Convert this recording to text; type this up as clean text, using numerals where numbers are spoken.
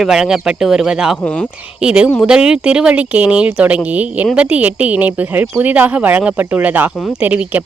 வழங்கப்பட்டு வருவதாகவும், இது முதலில் திருவல்லிக்கேணியில் தொடங்கி 88 இணைப்புகள் புதிதாக வழங்கப்பட்டுள்ளதாகவும் தெரிவிக்கப்பட்டது.